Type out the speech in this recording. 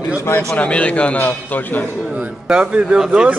Ich meine von Amerika nach Deutschland. Happy.